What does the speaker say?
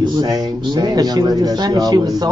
The same young lady that she always. She was so.